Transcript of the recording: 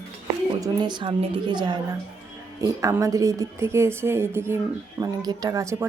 ওই জন্যে সামনের দিকে যায় না। এই আমাদের এই দিক থেকে এসে এইদিকে মানে গেটটা কাছে পড়ে।